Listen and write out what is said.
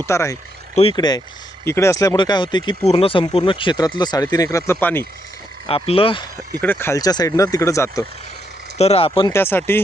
उतार आहे तो इकडे आहे. इकडे असल्यामुळे काय होते की पूर्ण संपूर्ण क्षेत्रातलं 3.5 एकरातलं पाणी आपलं इकडे खालच्या साईडनं तिकडं जातं. तर आपण त्यासाठी.